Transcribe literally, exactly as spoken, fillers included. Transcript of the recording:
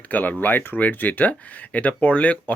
Colour, light red যেটা, এটা পরলে।